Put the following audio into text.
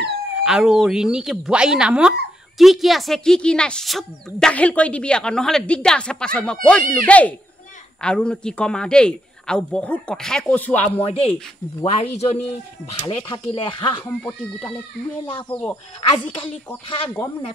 আৰু ৰিণিকী বোৱাৰী নামত কি কি আছে, কি কি নাই, চব দাখিল কৰি দিবি আকৌ, নহ'লে দিগদাৰ আছে পাছত, মই কৈ দিলোঁ দেই। আৰুনো কি ক'ম আৰু দেই, আৰু বহুত কথাই কৈছোঁ আৰু মই দেই। বোৱাৰীজনী ভালে থাকিলে সা সম্পত্তি গোটালে তোৰে লাভ হ'ব। আজিকালি কথা গম।